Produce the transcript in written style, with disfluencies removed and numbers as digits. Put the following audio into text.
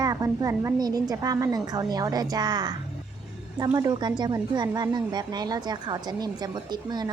จ้าเพื่อนๆวันนี้ลินจะพามานึ่งข้าวเหนียวเด้อจ้า เรามาดูกันจ้าเพื่อนๆว่านึ่งแบบไหนเราจะข้าวจะนิ่มจะบ่ติดมือเนาะ